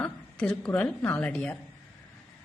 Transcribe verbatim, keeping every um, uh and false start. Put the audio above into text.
Thirukkural, Naladiyar.